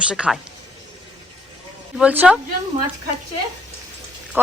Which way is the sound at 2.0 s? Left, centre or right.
Centre.